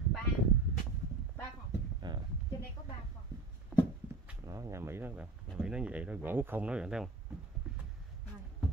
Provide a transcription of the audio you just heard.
Ba phòng. À. Trên đây có 3 phòng. Đó, nhà Mỹ đó các bạn, nhà Mỹ nó như vậy đó, gỗ không đó bạn thấy không? Rồi.